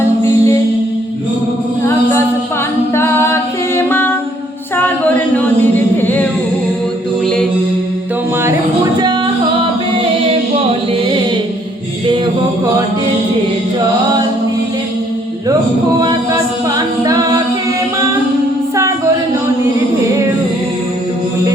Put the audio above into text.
দিলে। আকাশ পান্ডা খেমা সাগর নদীর ঢেউ তুলে, তোমার পূজা হবে বলে দেহ ঘটে যে জল দিলে। লক্ষ আকাশ পান্ডা খেমা সাগর নদীর ঢেউ তুলে।